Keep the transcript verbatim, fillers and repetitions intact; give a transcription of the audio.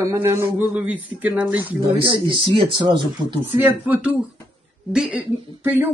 У мене воно в голові стільки налетіло Да, и, с- и грязі. свет сразу потух. Світ потух, ди- пилюка.